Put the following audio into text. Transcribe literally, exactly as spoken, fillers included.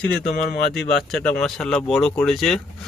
ছিলে তোমার মাদি বাচ্চাটা মাশাআল্লাহ বড় করেছে।